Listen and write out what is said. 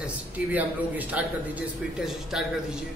ST भी आप लोग स्टार्ट कर दीजिए, speed test start कर दीजिए।